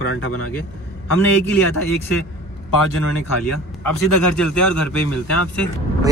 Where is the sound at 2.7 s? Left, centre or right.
Left.